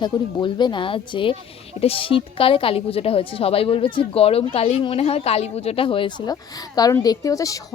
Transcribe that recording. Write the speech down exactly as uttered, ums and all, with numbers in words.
আশা করি বলবে না যে এটা শীতকালে কালী পুজোটা হয়েছে, সবাই বলবে যে গরমকালেই মনে হয় কালী পুজোটা হয়েছিল, কারণ দেখতে পাচ্ছ।